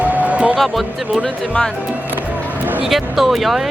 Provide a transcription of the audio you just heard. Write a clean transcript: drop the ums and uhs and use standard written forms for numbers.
뭐가 뭔지 모르지만 이게 또 여행.